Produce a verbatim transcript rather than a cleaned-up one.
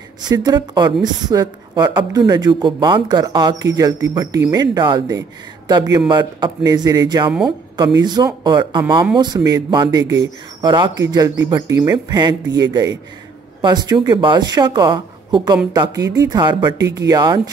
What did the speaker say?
सिदरक और मिसक और अब्दुनजू को बांध कर आग की जलती भट्टी में डाल दें। तब ये मर्द अपने ज़िरे जामों, कमीज़ों और अमामों समेत बांधे गए और आग की जलती भट्टी में फेंक दिए गए। पस चूँकि बादशाह का हुक्म ताकीदी था और भट्टी की आंच।